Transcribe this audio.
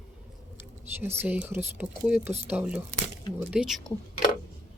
Зараз я їх розпакую, поставлю у водичку.